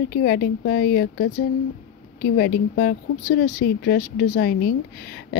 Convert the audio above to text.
की वेडिंग पर या कज़न की वेडिंग पर खूबसूरत सी ड्रेस डिज़ाइनिंग।